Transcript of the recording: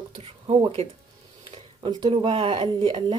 دكتور هو كده. قلت له بقى، قال لها.